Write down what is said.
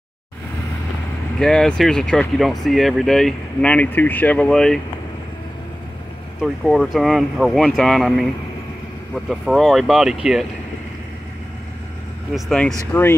Guys, here's a truck you don't see every day. 92 Chevrolet, 3/4 ton, or 1 ton, I mean, with the Ferrari body kit. This thing screams.